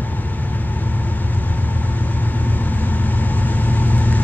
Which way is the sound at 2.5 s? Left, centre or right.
Left.